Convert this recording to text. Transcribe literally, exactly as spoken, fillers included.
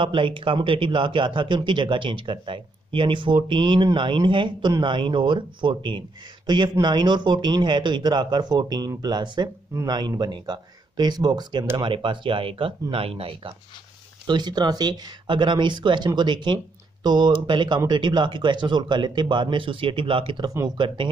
Apply commutative law क्या था कि उनकी जगह चेंज करता है, यानी फोर्टीन नाइन है तो नाइन और फोर्टीन, तो ये नाइन और फोर्टीन है तो इधर आकर fourteen plus nine बनेगा। तो इस बॉक्स के अंदर हमारे पास क्या आएगा, नाइन आएगा। तो इसी तरह से अगर हम इस क्वेश्चन को देखें तो पहले कम्यूटेटिव लॉ के क्वेश्चन सोल्व कर लेते हैं, बाद में एसोसिएटिव लॉ की तरफ मूव करते हैं।